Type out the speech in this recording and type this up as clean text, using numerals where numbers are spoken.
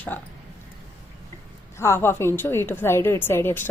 Half half inch ఇటు side ఇటు side extra.